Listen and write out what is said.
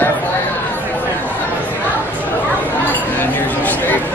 And here's your steak.